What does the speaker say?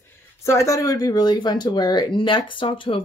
So I thought it would be really fun to wear next October.